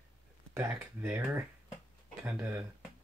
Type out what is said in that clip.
Back there, kind of.